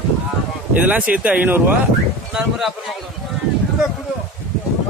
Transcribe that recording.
இதெல்லாம் சேர்த்து 500 ரூபா.